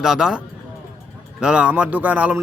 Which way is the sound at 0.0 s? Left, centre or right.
Centre.